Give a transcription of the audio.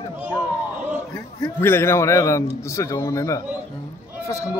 Bhoi lage na mane, dusra jabo mane na. First khan.